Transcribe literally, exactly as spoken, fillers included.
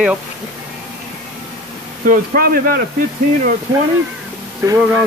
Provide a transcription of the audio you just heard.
Help. So it's probably about a fifteen or a twenty. So we're gonna